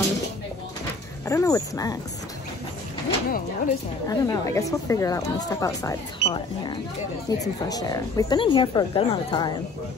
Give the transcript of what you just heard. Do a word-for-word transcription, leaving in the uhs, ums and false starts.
I don't know what's next. I don't know. What is that? I don't know. I guess we'll figure it out when we step outside. It's hot in here. Need some fresh air. We've been in here for a good amount of time.